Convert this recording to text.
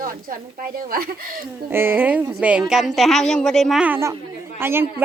สอนมึงไปเด้อวะ เออ แบ่งกัน แต่เฮายังบ่ได้มาเนาะ เฮายัง